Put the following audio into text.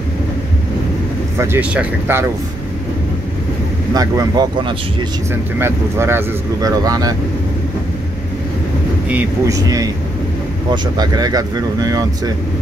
20 hektarów na głęboko, na 30 cm, dwa razy zgruberowane. I później poszedł agregat wyrównujący.